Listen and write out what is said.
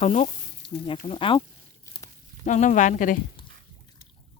เขานกอยากเขานกเอา น้องน้ำหวานก็ได้